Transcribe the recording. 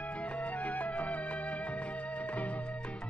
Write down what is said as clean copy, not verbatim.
(no speech)